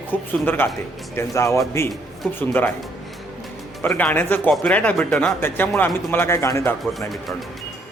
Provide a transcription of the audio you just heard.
खूप सुंदर गाते, त्यांचा आवाज भी खूप सुंदर आहे. पण गाण्याचं कॉपीराईट भेटतं ना, त्याच्यामुळं आम्ही तुम्हाला काय गाणे दाखवत नाही मित्रांनो.